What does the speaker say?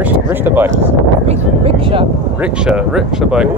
Rickshaw bike. Rickshaw. Rickshaw bike.